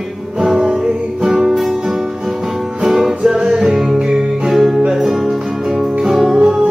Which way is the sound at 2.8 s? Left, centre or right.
Centre.